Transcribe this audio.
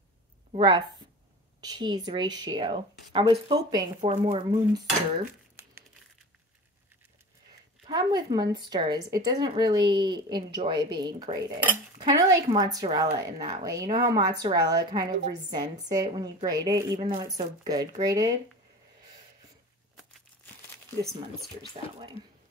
Rough cheese ratio. I was hoping for more Muenster. Problem with Muenster is it doesn't really enjoy being grated. Kind of like mozzarella in that way. You know how mozzarella kind of resents it when you grate it, even though it's so good grated? This Muenster's that way.